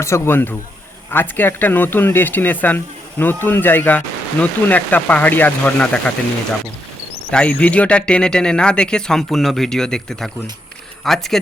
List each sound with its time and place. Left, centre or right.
0.0 s speech: left
7.3 s speech: centre